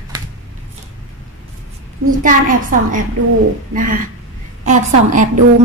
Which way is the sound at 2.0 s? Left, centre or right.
Right.